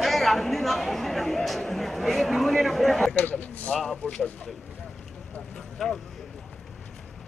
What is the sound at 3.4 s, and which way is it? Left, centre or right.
Speech, left.